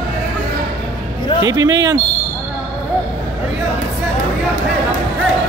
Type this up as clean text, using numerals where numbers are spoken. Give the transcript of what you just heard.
Keep him in.